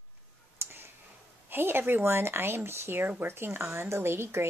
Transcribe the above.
Hey everyone, I am here working on the Lady Grey.